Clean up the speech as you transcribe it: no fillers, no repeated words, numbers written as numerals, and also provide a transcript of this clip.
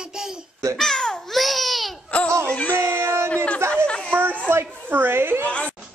Oh man! Oh man! Is that his first, like, phrase?